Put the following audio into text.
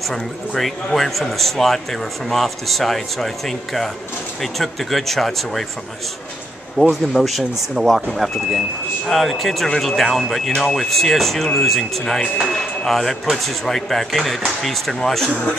Weren't from the slot, they were from off the side, so I think they took the good shots away from us. What was the emotions in the locker room after the game? The kids are a little down, but you know, with CSU losing tonight, that puts us right back in it. If Eastern Washington